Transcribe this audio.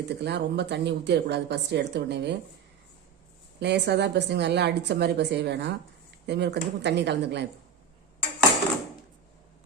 சேர்த்துக்கலாம். ரொம்ப தண்ணி ஊற்றிடக்கூடாது. ஃபஸ்ட்டு எடுத்த உடனே லேசாக தான் பிசைங்க, நல்லா அடித்த மாதிரி பிசைய வேணாம். இதேமாதிரி கொஞ்சம் தண்ணி கலந்துக்கலாம். இப்போ.